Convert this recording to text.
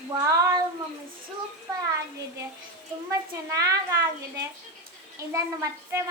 Wow mummy, super ಆಗಿದೆ, ತುಂಬ ಚೆನ್ನಾಗಾಗಿದೆ. ಇದನ್ನು ಮತ್ತೆ.